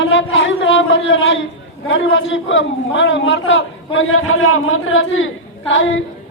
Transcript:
यांना काहीच गांभीर्य नाही. गरिबाची मरतात, पण एखाद्या मंत्र्याची काही.